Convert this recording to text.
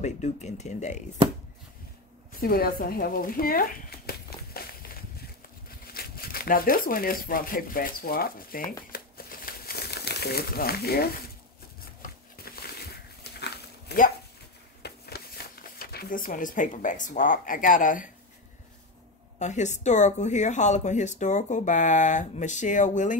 Duke in 10 Days. See what else I have over here. Now this one is from Paperback Swap, I think. It's on here. Yep. This one is Paperback Swap. I got a historical here, Harlequin Historical by Michelle Willing.